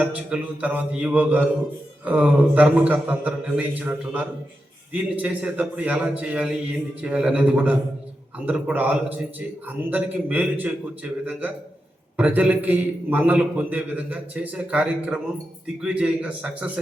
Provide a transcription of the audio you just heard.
అర్చకులు, తర్వాత ఈవో గారు, ధర్మకర్త అందరూ నిర్ణయించినట్టున్నారు. దీన్ని చేసేటప్పుడు ఎలా చేయాలి, ఏంది చేయాలి అనేది కూడా అందరూ కూడా ఆలోచించి అందరికీ మేలు చేకూర్చే విధంగా, ప్రజలకి మన్నలు పొందే విధంగా చేసే కార్యక్రమం దిగ్విజయంగా సక్సెస్.